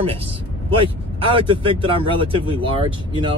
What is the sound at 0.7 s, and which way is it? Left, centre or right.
Speech, centre.